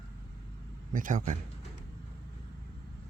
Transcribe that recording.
ไม่เท่ากัน